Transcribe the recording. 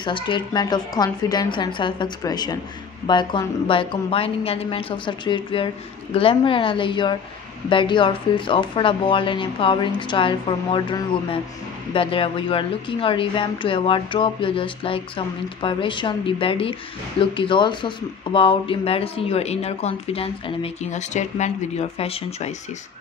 A statement of confidence and self-expression. By combining elements of streetwear, glamour and leisure, Baddie outfits offer a bold and empowering style for modern women. Whether you are looking or revamp to a wardrobe, you just like some inspiration, the baddie look is also about embracing your inner confidence and making a statement with your fashion choices.